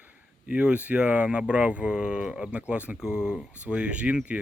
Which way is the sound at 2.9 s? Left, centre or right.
Centre.